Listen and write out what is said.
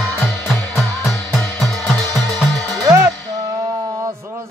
ए 10।